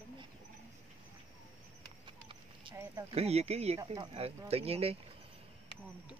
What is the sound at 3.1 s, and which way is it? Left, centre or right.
Speech, right.